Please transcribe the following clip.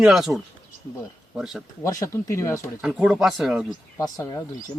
वेळा सोडतो वर्षात. वर्षातून 3 वेळा सोडायचे. आणि खोडं 5-6 वेळा धुतो. 5-6 वेळा धुवायचे.